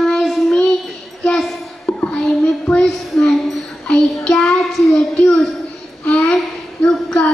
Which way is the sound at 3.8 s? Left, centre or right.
Centre.